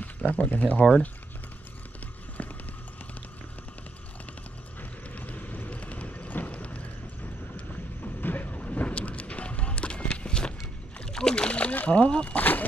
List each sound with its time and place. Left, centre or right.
0.0 s a sound: left
0.5 s speech: left
2.4 s a sound: left
5.1 s vehicle: left
6.5 s boat: left
8.0 s a sound: left
11.1 s splash: centre
11.9 s speech: left
12.3 s speech: left